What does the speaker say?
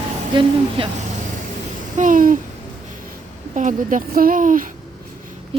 Diyan lang siya. Ah, pagod ako.